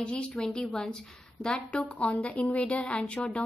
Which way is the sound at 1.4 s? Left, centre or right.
Centre.